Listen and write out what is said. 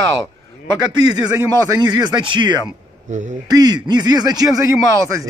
Пока ты здесь занимался неизвестно чем. Ты неизвестно чем занимался здесь.